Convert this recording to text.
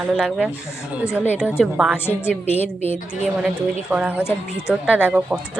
ভালো লাগবে। তো চলো, এটা হচ্ছে বাঁশের যে বেত, বেত দিয়ে মানে তৈরি করা হয়েছে। আর ভিতরটা দেখো কতটা।